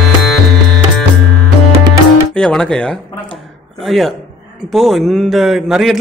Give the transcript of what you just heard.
ஐயா வணக்கம் ஐயா. வணக்கம் ஐயா. இப்போது இந்த நிறைய இடத்துல